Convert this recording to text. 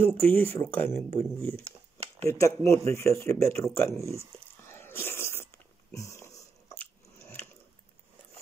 Вилка есть, руками будем есть. Это так модно сейчас, ребят, руками есть.